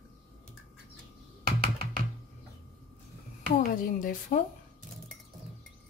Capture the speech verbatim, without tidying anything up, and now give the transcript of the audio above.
وغادي نضيفو.